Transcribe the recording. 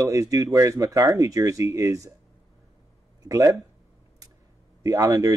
Is Dude Where's My Car? New Jersey is Gleb. The Islanders